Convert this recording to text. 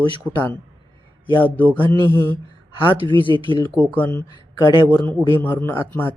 खुटान या दोघांनीही हातवीज येथील कोकण कड्यावरून उडी मारून आत्महत्या.